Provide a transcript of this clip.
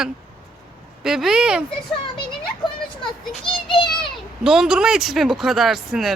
Bebeğim. Kimse şu an benimle konuşmasın. Gidin. Dondurma için mi bu kadar sinir?